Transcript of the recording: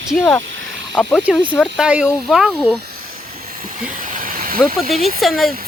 Тіла, а потім звертаю увагу. Ви подивіться на